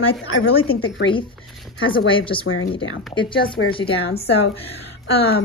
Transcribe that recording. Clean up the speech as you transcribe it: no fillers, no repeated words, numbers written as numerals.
I really think that grief has a way of just wearing you down. It just wears you down. So,